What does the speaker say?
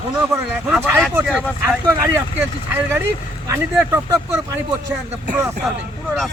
কোনো করে না, এখনো ছাই পড়ছে। আজকে গাড়ি আটকে আছে, ছাইয়ের গাড়ি, পানি দিয়ে টপ টপ করে পানি পড়ছে একদম পুরো রাস্তাতে। পুরো।